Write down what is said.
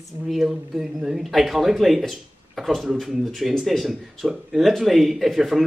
Real good mood. Iconically, it's across the road from the train station. So literally, if you're from